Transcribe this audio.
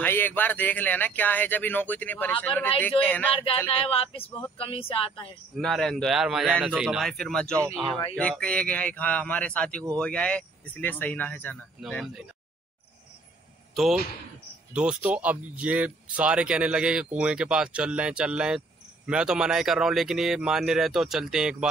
भाई एक बार देख लेना क्या है, जब इन्हों को इतनी परेशानी हो रही, देखते हैं ना, जो एक बार जाता है वापस बहुत कमी से आता है। ना रहने दो यार, वहाँ जाना सही ना। रहने दो तो भाई फिर मत जाओ। हाँ, एक हमारे साथी को हो गया है इसलिए सही ना है जाना। ना, सही ना। तो दोस्तों अब ये सारे कहने लगे कि कुएं के पास चल रहे हैं चल रहे हैं, मैं तो मना ही कर रहा हूँ लेकिन ये मान नहीं रहे, तो चलते हैं एक बार।